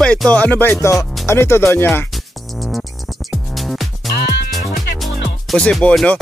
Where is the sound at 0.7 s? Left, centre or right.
Left.